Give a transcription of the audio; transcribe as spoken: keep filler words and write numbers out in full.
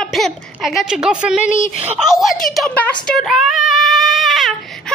Pimp, I got your girlfriend Minnie. Oh, what you dumb bastard! Ah!